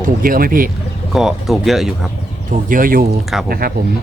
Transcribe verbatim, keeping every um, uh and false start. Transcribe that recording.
ถูกเยอะไหมพี่ ก็ถูกเยอะอยู่ครับ ถูกเยอะอยู่ ครับผม นะครับผม